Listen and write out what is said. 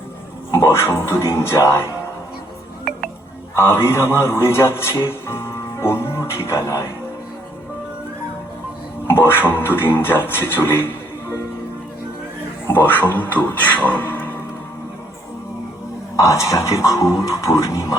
বসন্ত দিন যায়, আবির আমার উড়ে যাচ্ছে অন্য ঠিকানায়। বসন্ত দিন যাচ্ছে চলে, বসন্ত উৎসব। আজ রাতে খুব পূর্ণিমা।